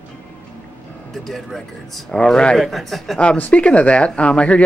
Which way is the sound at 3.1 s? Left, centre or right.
Left.